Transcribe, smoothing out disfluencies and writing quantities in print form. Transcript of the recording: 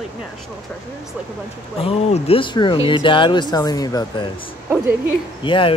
Like national treasures, like a bunch of like. Oh, this room. Your dad was telling me about this. Oh, did he? Yeah.